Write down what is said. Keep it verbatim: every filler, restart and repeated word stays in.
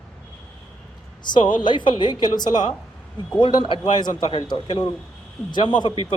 So ಲೈಫಲ್ಲಿ ಕೆಲವು ಸಲ ಗೋಲ್ಡನ್ ಅಡ್ವೈಸ್ ಅಂತ ಹೇಳ್ತಾರೆ ಕೆಲವರು, GeM of a people.